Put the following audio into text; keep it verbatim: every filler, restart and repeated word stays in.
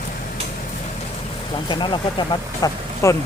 หลังจากนั้นเราก็จะมาตัดต้น